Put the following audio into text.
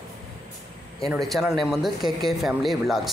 என்னுடைய channel name வந்து KK family vlogs.